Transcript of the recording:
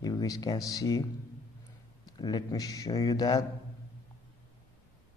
You guys can see. Let me show you that.